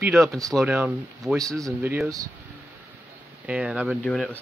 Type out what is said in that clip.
Speed up and slow down voices and videos, and I've been doing it with